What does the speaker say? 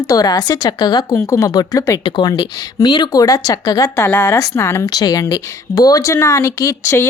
రాసి చక్కగా కుంకుమ బొట్లు పెట్టుకోండి. మీరు కూడా చక్కగా తలారా స్నానం చేయండి. భోజనానికి.